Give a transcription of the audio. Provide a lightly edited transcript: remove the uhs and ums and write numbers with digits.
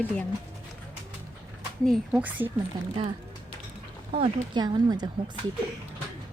เหลียง นี่ 60 เหมือนกั๋นก้า เพราะว่าทุกอย่างมันเหมือนจะ 60 อะ